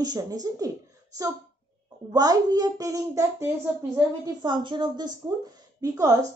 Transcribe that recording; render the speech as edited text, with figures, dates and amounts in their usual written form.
Isn't it? So why we are telling that there is a preservative function of the school? Because